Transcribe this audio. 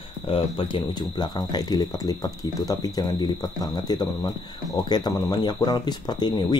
Bagian ujung belakang kayak dilipat-lipat gitu, tapi jangan dilipat banget ya teman-teman. Oke teman-teman ya, kurang lebih seperti ini. Wih.